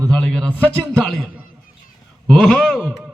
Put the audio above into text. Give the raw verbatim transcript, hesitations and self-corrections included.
ದಾಳಿಗಾರ ಸಚಿನ್ ದಾಳಿಯಲ್ಲಿ. ಓಹೋ.